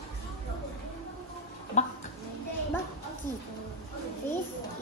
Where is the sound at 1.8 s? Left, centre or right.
Centre.